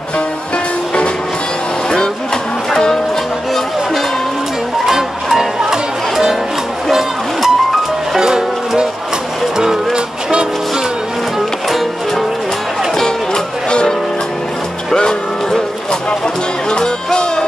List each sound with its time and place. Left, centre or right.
2.7 s music: centre
4.8 s music: centre
12.9 s music: centre
16.7 s music: centre